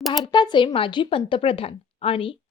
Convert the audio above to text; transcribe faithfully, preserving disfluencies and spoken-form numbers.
भारताचे माजी पंतप्रधान आणि.